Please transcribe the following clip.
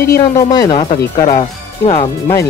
リーランド前のあたりから、今前に